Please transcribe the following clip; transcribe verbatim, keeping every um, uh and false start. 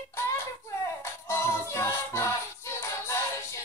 That's next one.